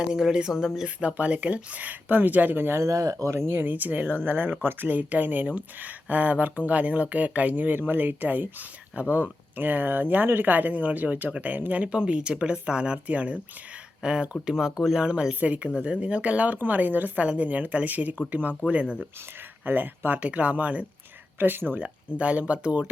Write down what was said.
നിങ്ങളുടെ സ്വന്തം ലസിത പാലക്കൽ. ഇപ്പം വിചാരിക്കും ഞാനിതാ ഉറങ്ങി എണീച്ചിനല്ലോ, ഇന്നലെ കുറച്ച് ലേറ്റായിനേനും വർക്കും കാര്യങ്ങളൊക്കെ കഴിഞ്ഞ് വരുമ്പോൾ ലേറ്റായി. അപ്പോൾ ഞാനൊരു കാര്യം നിങ്ങളോട് ചോദിച്ചോക്കട്ടെ. ഞാനിപ്പം BJPയുടെ സ്ഥാനാർത്ഥിയാണ്. കുട്ടിമാക്കൂലിലാണ് മത്സരിക്കുന്നത്. നിങ്ങൾക്കെല്ലാവർക്കും അറിയുന്നൊരു സ്ഥലം തന്നെയാണ് തലശ്ശേരി കുട്ടിമാക്കൂൽ എന്നത്, അല്ലേ? പാർട്ടി ഗ്രാമമാണ്, പ്രശ്നമില്ല. എന്തായാലും 10 വോട്ട്.